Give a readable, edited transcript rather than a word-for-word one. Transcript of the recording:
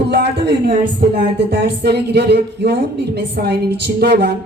Okullarda ve üniversitelerde derslere girerek yoğun bir mesainin içinde olan.